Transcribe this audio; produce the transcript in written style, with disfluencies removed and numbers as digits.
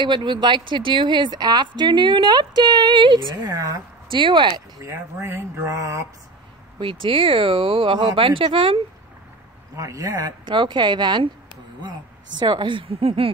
Hollywood would like to do his afternoon update. Yeah. Do it. We have raindrops. We do. A whole bunch of them? Not yet. Okay, then. But we will. So.